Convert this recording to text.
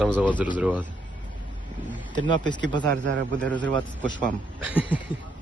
Там завод розривати. Тернопільський базар зараз буде розриватися по швам.